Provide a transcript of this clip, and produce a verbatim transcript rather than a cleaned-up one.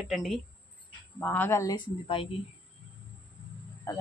పెట్టండి, బాగా అల్లేసింది పైకి.